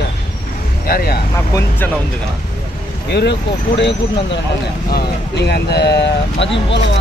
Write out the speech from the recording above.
யாரையா? நான் கொஞ்சம் நவுந்துக்கிறேன். இவரே கூடயே கூட்டின்னு வந்துடுறேன் நான். நீங்கள் அந்த மதியம் போல்.